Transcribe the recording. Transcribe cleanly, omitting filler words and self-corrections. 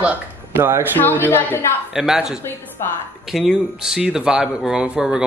Look. No, I actually really do like it. Tell me that did not Complete the spot. It matches. Can you see the vibe that we're going for? We're